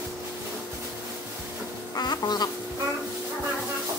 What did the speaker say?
ตัวใหญ่ครับ